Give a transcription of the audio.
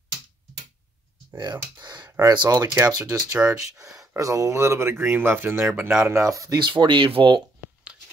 Yeah. All right, so all the caps are discharged. There's a little bit of green left in there, but not enough. These 48 volt